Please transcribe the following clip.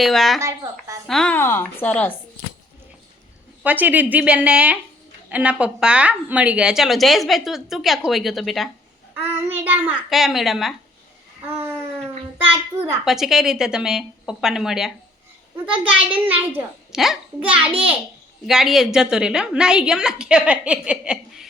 એવા. હા, સરસ. પછી રિદ્ધિબેનને એના પપ્પા મળી ગયા. ચલો જયેશભાઈ, તું ક્યાં ખોવાઈ ગયો તો બેટા? મેળામાં. કયા મેળામાં? તાજપુરા. પછી કઈ રીતે તમે પપ્પાને મળ્યા? હું તો ગાર્ડન નાહી જો. હે? ગાડીએ. ગાડીએ જતો રહેલો એમ? નાહી ગયો એમ ના કહેવાય.